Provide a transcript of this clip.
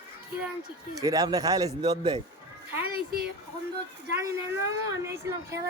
ক্ষীর আনছি, ক্ষীর। এটা আপনি খাই লাইছেন অর্ধেক? খাই লাইছি, এখন তো জানি না, আমি আইছিলাম খেলা।